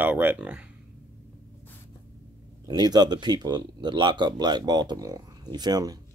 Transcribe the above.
Redmer. And these are the people that lock up Black Baltimore. You feel me?